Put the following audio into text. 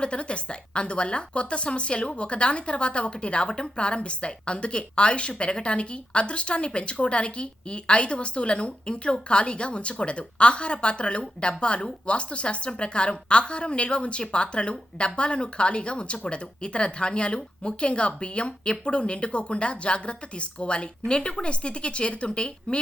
తెస్తాయి. అందువల్ల కొత్త సమస్యలు ఒకదాని తర్వాత ఒకటి రావటం ప్రారంభిస్తాయి. అందుకే ఆయుష్ పెరగటానికి, అదృష్టాన్ని పెంచుకోవడానికి ఈ 5 వస్తువులను ఇంట్లో ఖాళీగా ఉంచకూడదు. ఆహార పాత్రలు, డబ్బాలు. వాస్తుశాస్త్రం ప్రకారం ఆహారం నిల్వ ఉంచే పాత్రలు, డబ్బాలను ఖాళీగా ఉంచకూడదు. ఇతర ధాన్యాలు, ముఖ్యంగా బియ్యం ఎప్పుడూ నిండుకోకుండా జాగ్రత్త తీసుకోవాలి. నిండుకునే స్థితికి చేరుతుంటే మీ